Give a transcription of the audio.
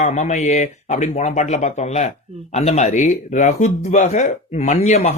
மமையே அப்படின்னு போன பாட்டுல பார்த்தோம்ல, அந்த மாதிரி ரகுத்வக மன்யமஹா.